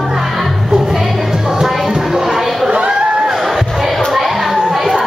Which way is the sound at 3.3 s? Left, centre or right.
Centre.